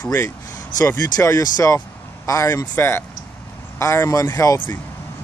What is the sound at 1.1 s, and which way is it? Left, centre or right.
Speech, left.